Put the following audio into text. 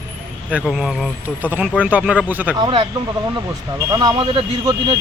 এরকম তো ততক্ষণ পর্যন্ত আপনারা বসে থাকবেন? আমরা একদম ততক্ষণ বসতে হবে, কারণ আমাদের এটা দীর্ঘদিনের।